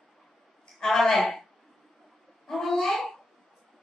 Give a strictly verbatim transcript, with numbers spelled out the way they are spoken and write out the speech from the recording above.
เอาอะไร เอาอะไร